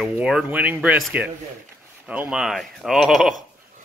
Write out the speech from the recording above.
Award-winning brisket. Oh my. Oh.